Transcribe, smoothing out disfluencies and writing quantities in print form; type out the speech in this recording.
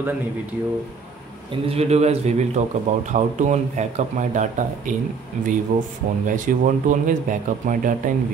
The new video. In this video guys, we will talk about how to on backup my data in Vivo phone. Guys, you want to on guys backup my data in